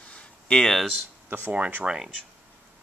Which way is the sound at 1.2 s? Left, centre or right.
Right.